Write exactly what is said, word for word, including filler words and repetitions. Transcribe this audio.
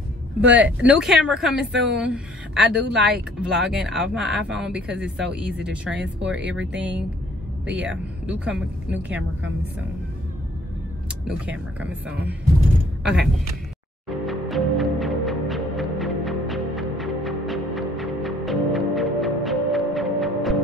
But new camera coming soon. I do like vlogging off my iPhone because it's so easy to transport everything. But yeah, new, com- new camera coming soon. New camera coming soon. Okay.